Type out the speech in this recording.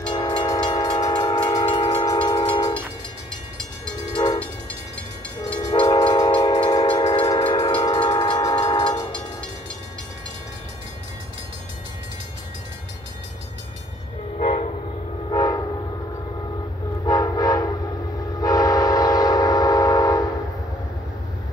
(no speech)